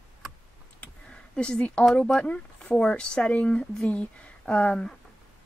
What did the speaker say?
This is the auto button for setting the